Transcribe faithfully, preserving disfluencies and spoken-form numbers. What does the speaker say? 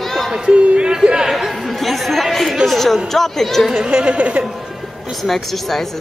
Just chill, draw a picture. Do some exercises.